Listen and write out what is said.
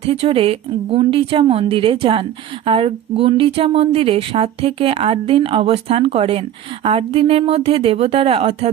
চড়ে গুন্ডিচা মন্দিরে যান। আর গুন্ডিচা মন্দিরে 7 থেকে 8 দিন অবস্থান করেন। 8 দিনের মধ্যে দেবতারা অর্থাৎ